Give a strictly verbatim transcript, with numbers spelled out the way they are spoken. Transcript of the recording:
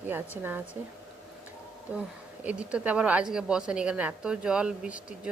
কি আছে না আছে। তো এদিকটাতে আবার আজকে বসেনি, কারণ এত জল বৃষ্টির জন্য।